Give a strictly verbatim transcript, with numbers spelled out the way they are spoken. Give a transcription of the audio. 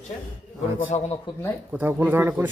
গরুর কোথাও কোনো খুঁত নাই। কোথাও কোনো ধরনের কোনো।